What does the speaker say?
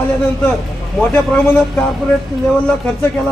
आल्यानंतर मोठ्या प्रमाणात कॉर्पोरेट लेवलला खर्च केला.